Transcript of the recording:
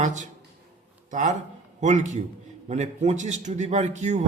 5 তার whole cube, মানে 25 to the power cube.